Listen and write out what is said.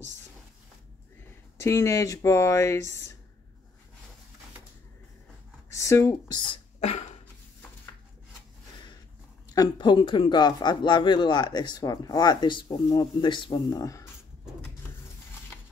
Teenage boys, suits, and punk and goth. I really like this one. I like this one more than this one though.